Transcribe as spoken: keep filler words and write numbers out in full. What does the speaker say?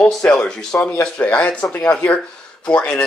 Wholesalers, you saw me yesterday. I had something out here for an